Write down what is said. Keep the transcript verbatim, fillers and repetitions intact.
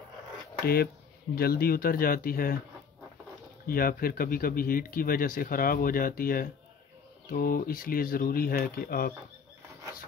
Tape जल्दी उतर जाती है या फिर कभी कभी हीट की वजह से ख़राब हो जाती है, तो इसलिए ज़रूरी है कि आप।